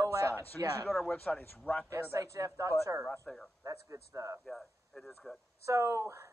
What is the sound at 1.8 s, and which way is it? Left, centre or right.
Speech, right.